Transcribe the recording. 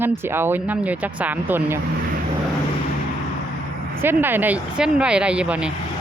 งินสิเอานำอยู่จักสามต้นอยู่ เซ็นได้ เซ็นไว้ได้อยู่บ่นี่